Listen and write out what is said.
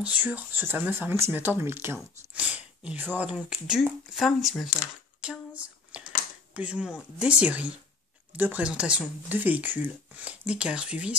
Sur ce fameux Farming Simulator 2015. Il fera donc du Farming Simulator 15, plus ou moins des séries de présentation de véhicules, des carrières suivies.